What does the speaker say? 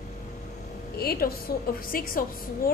Eight of Six of Swords.